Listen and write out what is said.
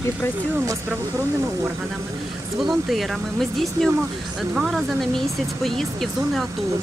Співпрацюємо з правоохоронними органами, з волонтерами. Ми здійснюємо два рази на місяць поїздки в зони АТО.